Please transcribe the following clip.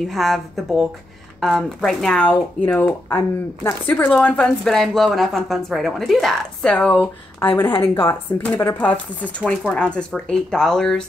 You have the bulk. Right now, you know, I'm not super low on funds, but I'm low enough on funds where I don't want to do that. So I went ahead and got some peanut butter puffs. This is 24 ounces for $8.